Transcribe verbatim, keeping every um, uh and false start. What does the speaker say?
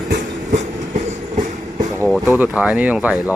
โอ้โห ตู้สุดท้ายนี่สงสัย